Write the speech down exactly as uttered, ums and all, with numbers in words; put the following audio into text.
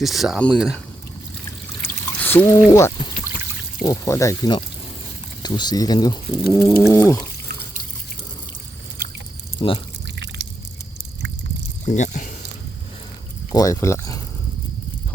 ที่สามมือนะ สวด โอ้พอได้พี่น้อง ถูสีกันอยู่โอ้ นะ อย่างเงี้ย ก้อยพุ่นละ